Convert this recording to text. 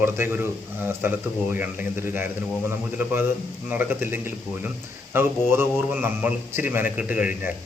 പുറത്തേക്കൊരു സ്ഥലത്ത് പോവുകയാണ്, അല്ലെങ്കിൽ എന്തൊരു കാര്യത്തിന് പോകുമ്പോൾ നമുക്ക് ചിലപ്പോൾ അത് നടക്കത്തില്ലെങ്കിൽ പോലും നമുക്ക് ബോധപൂർവം നമ്മൾ ഇച്ചിരി മെനക്കെട്ട് കഴിഞ്ഞാൽ.